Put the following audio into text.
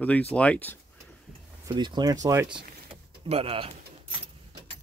For these lights, for these clearance lights. But